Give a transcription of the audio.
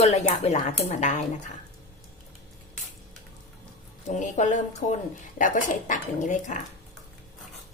ระยะเวลาขึ้นมาได้นะคะ ตรงนี้ก็เริ่มข้นแล้วก็ใช้ตักอย่างนี้เลยค่ะ